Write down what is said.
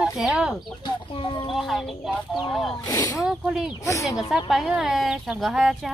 Chéo. Cô đi, con tiền cái sao bay hả? Chẳng có hai.